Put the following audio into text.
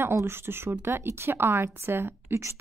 Oluştu şurada? 2 artı 3.